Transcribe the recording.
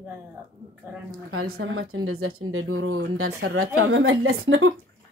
ካልሰማች እንደዛች እንደ ዶሮ እንዳልሰራችው መመለስ ነው።